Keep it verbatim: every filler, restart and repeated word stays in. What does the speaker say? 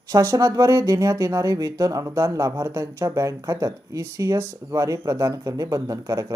शासनाद्वारे देण्यात येणारे वेतन अनुदान लाभार्थ्यांच्या बँक खात्यात ई सी एसद्वारे प्रदान करणे बंधनकारक.